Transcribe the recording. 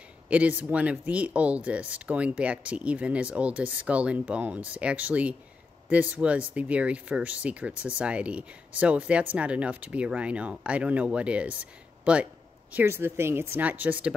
It is one of the oldest, going back to even as old as Skull and Bones. Actually, this was the very first secret society. So if that's not enough to be a RINO, I don't know what is. But here's the thing, it's not just about